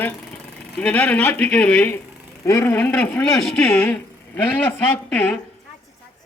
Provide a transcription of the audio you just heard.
இந்த நேரம் ஞாயிற்றுக்கிழமை ஒரு ஒன்றரை ஃபுல்லாக வச்சுட்டு நல்லா சாப்பிட்டு.